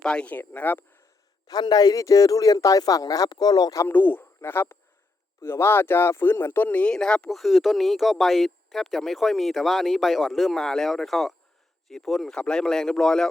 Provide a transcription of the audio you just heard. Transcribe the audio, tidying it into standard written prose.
ปลายเหตุนะครับ ท่านใดที่เจอทุเรียนตายฝั่งนะครับ ก็ลองทำดูนะครับ เผื่อว่าจะฟื้นเหมือนต้นนี้นะครับ ก็คือต้นนี้ก็ใบแทบจะไม่ค่อยมีแต่ว่าอันนี้ใบอ่อนเริ่มมาแล้วนะครับ ฉีดพ่นขับไล่แมลงเรียบร้อยแล้ว